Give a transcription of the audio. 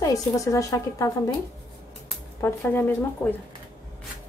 Se vocês acharem que tá também, pode fazer a mesma coisa.